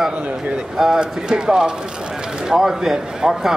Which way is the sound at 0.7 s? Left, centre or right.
Centre.